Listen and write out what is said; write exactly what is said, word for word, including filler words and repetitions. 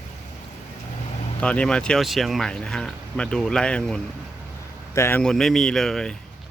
ตอนนี้มาเที่ยวเชียงใหม่นะฮะ มาดูไร่องุ่น แต่องุ่นไม่มีเลย